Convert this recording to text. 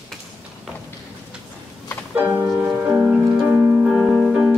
(no speech)